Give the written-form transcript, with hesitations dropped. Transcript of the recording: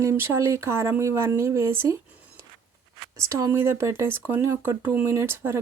నిమిషాలు ఈ కారం ఇవన్నీ వేసి స్టవ్ మీద పెట్టేసుకొని ఒక 2 మినిట్స్ వరకు.